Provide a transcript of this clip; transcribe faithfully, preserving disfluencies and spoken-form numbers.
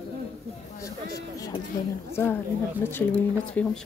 شوفوا شوفوا شحال زوينين غزالين البنات، شي لوينات فيهم.